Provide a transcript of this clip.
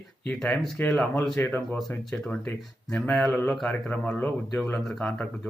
ఈ time scale అమలు చేయడం కోసం ఇచ్చేటువంటి నిర్ణయాలలో, కార్యక్రమాల్లో ఉద్యోగులందరూ కాంట్రాక్ట్ ఉద్యోగులు.